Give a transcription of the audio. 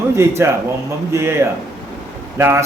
വിജയിച്ചാ, വമ്പൻ വിജയ. ലാസ്റ്റ്.